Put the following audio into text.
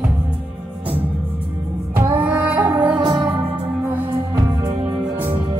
I